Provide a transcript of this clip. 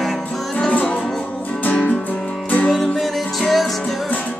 My dog. Wait a minute, Chester.